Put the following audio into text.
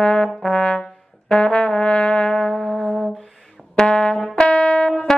(no speech)